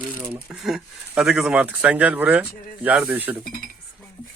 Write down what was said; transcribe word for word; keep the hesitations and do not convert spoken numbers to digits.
Hadi kızım artık sen gel buraya. Yer değişelim.